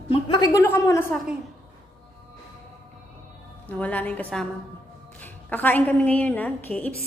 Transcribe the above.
Makigulo ka muna sa akin. Nawala na yung kasama ko. Kakain kami ngayon ng KFC.